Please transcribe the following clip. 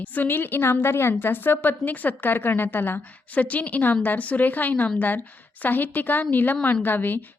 सुनील इनामदार यांचा सपत्नीक सत्कार करण्यात आला. सचिन इनामदार, सुरेखा इनामदार, साहित्यिका नीलम माणगावे.